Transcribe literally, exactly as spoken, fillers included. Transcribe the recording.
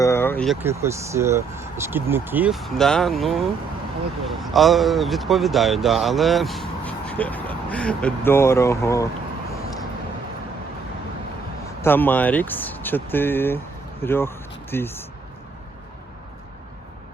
Якихось е, шкідників, да, ну, Але дорого. А, відповідаю, да, але дорого. Тамарікс чотири тисяч.